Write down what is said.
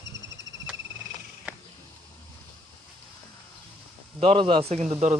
দরজা আছে কিন্তু দরজা।